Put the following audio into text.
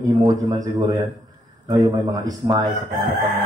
Emoji man siguro yan. No, yung may mga smile sa kung ano pa.